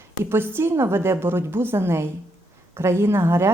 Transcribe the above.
І постійно веде боротьбу за неї. Країна гаряча.